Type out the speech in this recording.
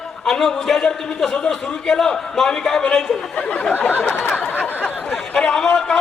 आणि मग उद्या जर तुम्ही तसं जर सुरू केलं, मग आम्ही काय म्हणायचं? अरे, आम्हाला का?